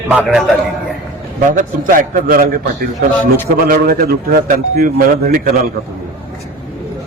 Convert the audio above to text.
मागण्यात आलेली आहे. बाळासाहेब, तुमचं ऐकतात जरांगे पाटील, तर लोकसभा लढवण्याच्या दृष्टीने त्यांची मनधरणी कराल का तुम्ही?